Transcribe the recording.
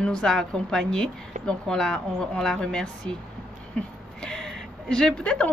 Nous a accompagnés, donc on la remercie. J'ai peut-être.